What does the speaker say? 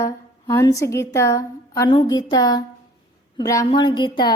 હંસ ગીતા, અનુગીતા, બ્રાહ્મણ ગીતા.